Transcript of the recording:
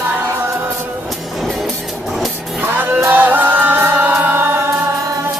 How to love.